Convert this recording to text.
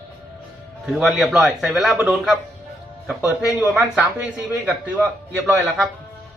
ถือว่าเรียบร้อยใส่เวลาบ่โดนครับ กับเปิดเพลงอยู่ประมาณ3เพลง4เพลงก็ถือว่าเรียบร้อยแล้วครับ